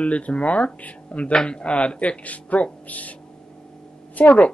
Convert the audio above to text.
Mark and then add X drops. 4 drops.